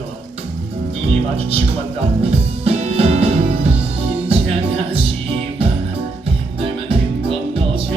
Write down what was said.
눈이 마주치고 만다. 긴장하지 마. 날 만든 건 너잖아.